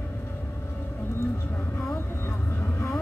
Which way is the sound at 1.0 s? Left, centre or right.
Left.